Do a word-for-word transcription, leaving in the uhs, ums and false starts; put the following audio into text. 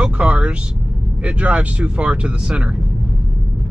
Cars, it drives too far to the center.